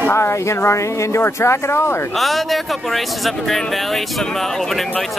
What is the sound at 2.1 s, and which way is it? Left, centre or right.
Speech, centre.